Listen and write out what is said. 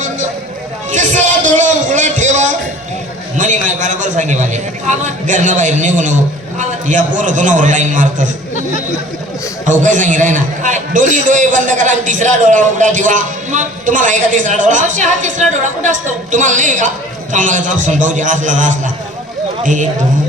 तिसरा डोळा उघडा ठेवा. मनी माय बरोबर सांगे वाले. घरनं बाहेर निघू नको. या पोरं तुनावर लाईन मारतस. अहो, काय सांगे राय ना, दोन्ही डोळे बंद करा आणि तिसरा डोळा उघडा ठेवा. मग? तुम्हाला आहे का तिसरा डोळा? मावशी, हा तिसरा डोळा कुठं असतो? तुम्हाला नाही का? कामाला ऑप्शन भाऊजी असला का असला. एक दोन.